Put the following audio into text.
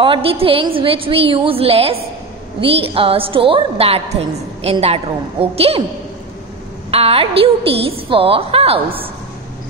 Or the things which we use less, we store that things in that room. Okay. Our duties for house.